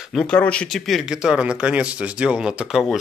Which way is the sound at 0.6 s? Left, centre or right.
Centre.